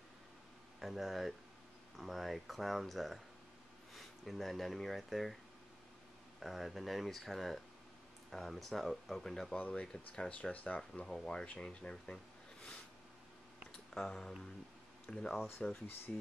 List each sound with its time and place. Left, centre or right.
0.7 s speech: centre
6.4 s speech: centre
9.6 s speech: left
11.1 s speech: centre
13.7 s a sound: centre
15.0 s speech: centre